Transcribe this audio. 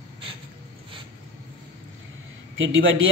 फिर d by D.